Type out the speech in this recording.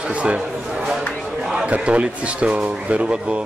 Што се католици, што веруваат во